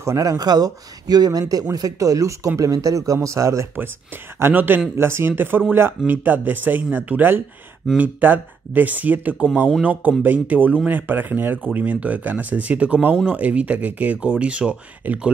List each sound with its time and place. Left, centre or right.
0.0 s speech: right
4.4 s speech: right; by 15.3 s centre